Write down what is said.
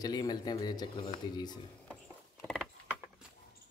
चलिए मिलते हैं विजय चक्रवर्ती जी से।